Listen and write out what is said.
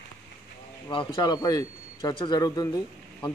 అంశాలపై చర్చ జరుగుతుంది.